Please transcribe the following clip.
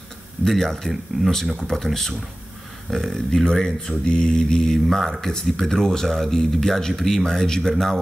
Degli altri non se ne è occupato nessuno. Di Lorenzo, di Marquez, di Pedrosa, di Biaggi prima e Gibernau.